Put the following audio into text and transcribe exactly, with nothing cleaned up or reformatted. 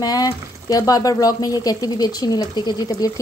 मैं बार बार व्लॉग में ये कहती हुई भी अच्छी नहीं लगती कि जी तबीयत।